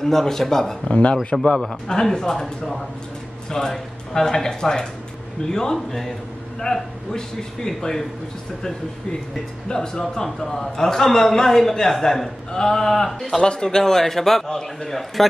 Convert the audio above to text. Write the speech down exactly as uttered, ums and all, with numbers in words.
النار من شبابها. النار وشبابها. اهني صراحة اللي شراها. إيش رأيك؟ هذا حق عصاية. مليون؟ إيه. لعب وش وش فيه طيب؟ وش استنتجت وش فيه؟ لا بس الأرقام ترى. الأرقام ما هي مقياس دائما. آه. خلصتوا قهوة يا شباب؟ الحمد لله.